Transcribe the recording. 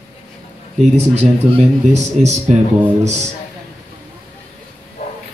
Ladies and gentlemen, this is Pebbles.